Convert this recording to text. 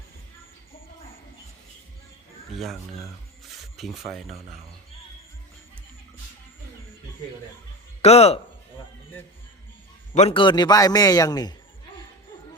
นี่ย่างเนื้อ พิงไฟหนาวๆ เกอร์ วันเกิดนี่ไหว้แม่ยังนี่?